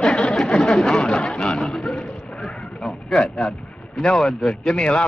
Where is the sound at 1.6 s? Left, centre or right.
Centre.